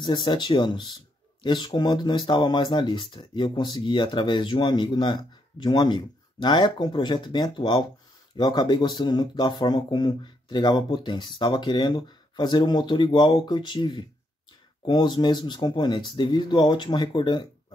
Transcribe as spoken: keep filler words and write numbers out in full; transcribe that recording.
dezessete anos. Este comando não estava mais na lista e eu consegui através de um amigo na, de um amigo. Na época, um projeto bem atual, eu acabei gostando muito da forma como entregava potência. Estava querendo fazer um motor igual ao que eu tive, com os mesmos componentes. Devido à ótima recorda-,